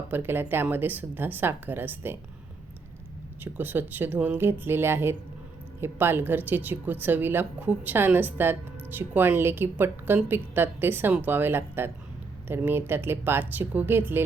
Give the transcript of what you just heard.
वापर केला, त्यामध्ये सुद्धा साखर असते. चिकू स्वच्छ धुवून घेतलेले आहेत. हे पालघरचे चिकू चवीला खूप छान असतात. चिकू आणले की पटकन पिकतात, ते संपवावे लागतात. तर मी त्यातले 5 चिकू घेतलेले.